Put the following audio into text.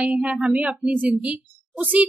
हैं, हमें अपनी जिंदगी उसी।